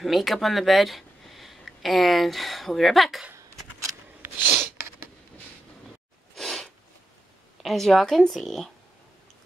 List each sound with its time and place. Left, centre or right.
0.0 s speech: centre
4.6 s a sound: right
6.3 s sneeze: centre
7.6 s a woman's voice: centre